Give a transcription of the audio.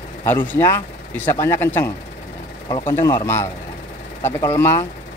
Harusnya hisapannya kenceng. Kalau kenceng normal ya. Tapi kalau lemah.